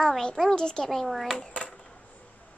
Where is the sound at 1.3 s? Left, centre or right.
Left.